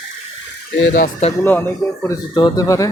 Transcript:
এই রাস্তাগুলো অনেকে পরিচিত হতে পারে।